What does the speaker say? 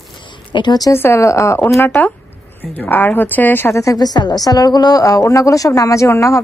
এটা হচ্ছে ওড়নাটা, আর হচ্ছে সাথে থাকবে সালোয়ার। সালোয়ারগুলো ওড়নাগুলো সব নামাজি ওড়না হবে।